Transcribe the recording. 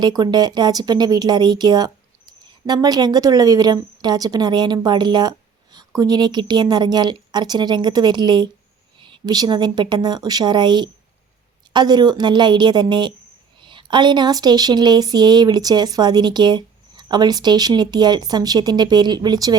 കൊണ്ട് രാജപ്പന്റെ വീട്ടിൽ അറിയിക്കുക. നമ്മൾ രംഗത്തുള്ള വിവരം രാജപ്പൻ അറിയാനും പാടില്ല. കുഞ്ഞിനെ കിട്ടിയെന്നറിഞ്ഞാൽ അർച്ചന രംഗത്ത് വരില്ലേ? വിശ്വനാഥൻ പെട്ടെന്ന് ഉഷാറായി. അതൊരു നല്ല ഐഡിയ തന്നെ. അളിയൻ ആ സ്റ്റേഷനിലെ CIയെ വിളിച്ച് സ്വാധീനിക്ക്. അവൾ സ്റ്റേഷനിലെത്തിയാൽ സംശയത്തിന്റെ പേരിൽ വിളിച്ചു.